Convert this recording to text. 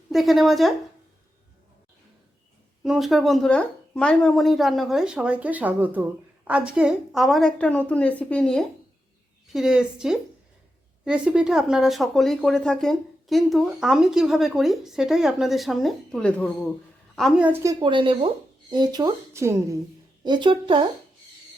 দেখে নেওয়া যাক। নমস্কার বন্ধুরা, মাই মামনির রান্নাঘরে সবাইকে স্বাগত। আজকে আবার একটা নতুন রেসিপি নিয়ে ফিরে এসেছি। রেসিপিটা আপনারা সকলেই করে থাকেন, কিন্তু আমি কিভাবে করি সেটাই আপনাদের সামনে তুলে ধরব। আমি আজকে করে নেব এঁচোড় চিংড়ি। এঁচোড়টা